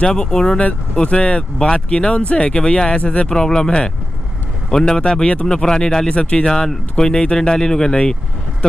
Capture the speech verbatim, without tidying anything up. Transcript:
जब उन्होंने उसे बात की ना उनसे कि भैया ऐसे ऐसे प्रॉब्लम है, उनने बताया भैया तुमने पुरानी डाली सब चीज़, हाँ कोई नई तो नहीं डाली, नहीं नहीं। तो।